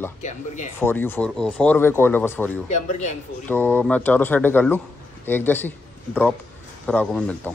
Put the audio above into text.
For you, four way coilovers for you. तो मैं चारों साइडें कर लूँ एक जैसी ड्रॉप, फिर आपको मैं मिलता हूँ।